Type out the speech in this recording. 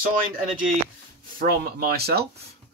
Signed energy from myself.